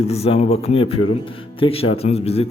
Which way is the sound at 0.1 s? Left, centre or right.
Left.